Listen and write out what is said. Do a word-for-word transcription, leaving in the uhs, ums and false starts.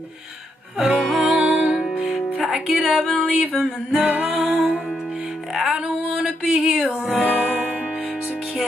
Home, pack it up and leave him a note. I don't wanna be alone, so can.